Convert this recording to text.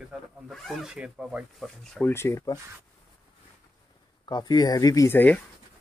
के साथ अंदर फुल शेरपा वाइट पर, फुल शेरपा, काफ़ी हैवी पीस है ये।